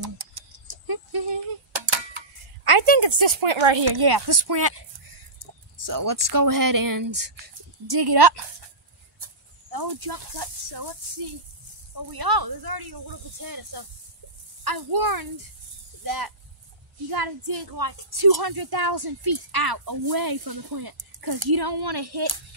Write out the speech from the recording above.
I think it's this plant right here. Yeah, this plant. So let's go ahead and dig it up. Oh, jump cut. So let's see. Oh, there's already a little potato. So I warned that you got to dig like 200,000 feet out away from the plant because you don't want to hit.